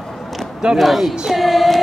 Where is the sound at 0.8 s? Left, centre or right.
Centre.